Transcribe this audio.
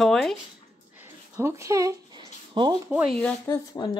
Toy? Okay. Oh boy, you got this one.